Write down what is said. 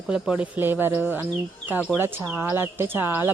పొడి ఫ్లేవర్ అంతా కూడా చాలా అంటే చాలా.